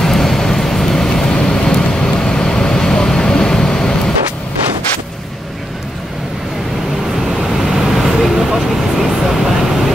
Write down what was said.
Nur fast mit Swiss.